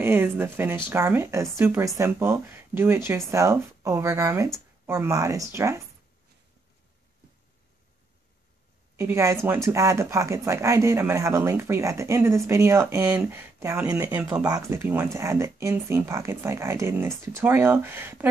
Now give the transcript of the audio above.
Is the finished garment, a super simple do-it-yourself overgarment or modest dress. If you guys want to add the pockets like I did, I'm going to have a link for you at the end of this video and down in the info box if you want to add the inseam pockets like I did in this tutorial. But I